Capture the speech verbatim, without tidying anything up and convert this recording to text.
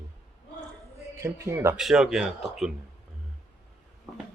캠핑 낚시하기에는 딱 좋네요.